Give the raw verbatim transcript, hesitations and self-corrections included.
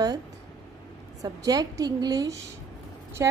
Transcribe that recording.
Subject English.